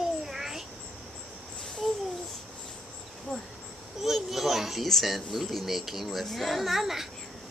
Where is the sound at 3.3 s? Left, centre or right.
Centre.